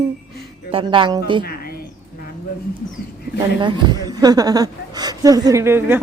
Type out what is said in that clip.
ตันดังติ หลานเบิ่ง ตันดัง เจ้าสิ่งหนึ่งเนาะ